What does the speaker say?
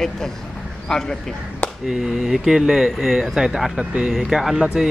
चैत 8 गते। ए, हेकेले, चैत 8 गते। हेके आल्ल चाहिँ।